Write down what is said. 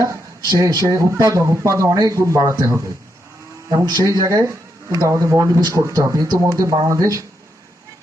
সে সে উৎপাদন অনেক গুণ বাড়াতে হবে এবং সেই জায়গায় কিন্তু আমাদের মনোনিবেশ করতে হবে। ইতিমধ্যে বাংলাদেশ।